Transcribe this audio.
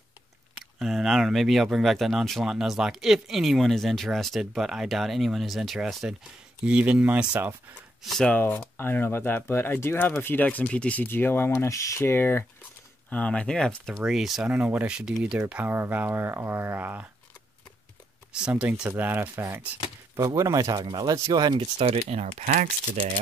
And I don't know, maybe I'll bring back that nonchalant Nuzlocke if anyone is interested, but I doubt anyone is interested, even myself. So, I don't know about that, but I do have a few decks in PTCGO I want to share. I think I have 3, so I don't know what I should do, either Power of Hour or something to that effect. But what am I talking about? Let's go ahead and get started in our packs today.